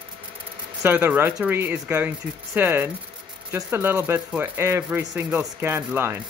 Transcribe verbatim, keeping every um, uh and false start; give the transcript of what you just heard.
So the rotary is going to turn just a little bit for every single scanned line.